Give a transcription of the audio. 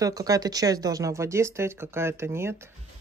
Какая-то часть должна в воде стоять, какая-то нет.